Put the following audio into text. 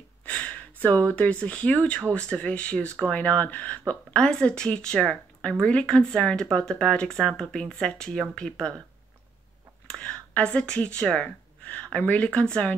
So there's a huge host of issues going on. But as a teacher, I'm really concerned about the bad example being set to young people. As a teacher, I'm really concerned.